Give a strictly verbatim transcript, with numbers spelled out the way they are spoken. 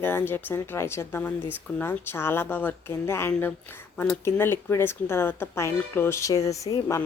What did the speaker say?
కదా అని చెప్పేసి ట్రై చేద్దామని తీసుకున్నాం. చాలా బాగా వర్క్ అయింది. అండ్ మనం కింద లిక్విడ్ వేసుకున్న తర్వాత పైన క్లోజ్ చేసేసి మనం.